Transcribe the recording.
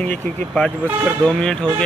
क्योंकि 5:02 हो गए।